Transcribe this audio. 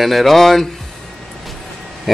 Turn it on.